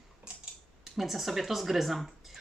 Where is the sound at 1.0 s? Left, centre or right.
Centre.